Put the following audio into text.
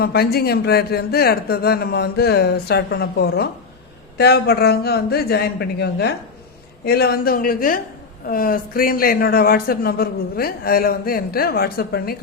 Punching embroidery வந்து அடுத்ததாக நம்ம வந்து ஸ்டார்ட் பண்ண போகிறோம். தேவைப்படுறவங்க வந்து ஜாயின் பண்ணிக்கோங்க. இதில் வந்து உங்களுக்கு ஸ்க்ரீனில் என்னோடய வாட்ஸ்அப் நம்பர் கொடுக்குறேன். அதில் வந்து என்கிட்ட வாட்ஸ்அப் பண்ணி.